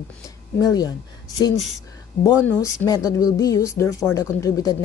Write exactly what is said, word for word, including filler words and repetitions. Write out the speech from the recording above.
million. Since bonus method will be used, therefore the contributed